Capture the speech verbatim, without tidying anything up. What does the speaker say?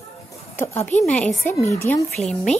तो अभी मैं इसे मीडियम फ्लेम में।